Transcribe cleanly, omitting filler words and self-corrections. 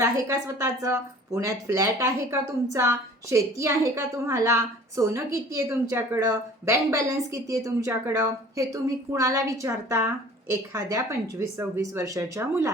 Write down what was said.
आहे का स्वतःचं? पुण्यात फ्लॅट आहे का तुमचा? शेती आहे का तुम्हाला? सोनं किती आहे तुमच्याकडं? बँक बॅलन्स किती आहे तुमच्याकडं? हे तुम्ही कुणाला विचारता? एखाद्या 25-26 वर्षाच्या मुलाला.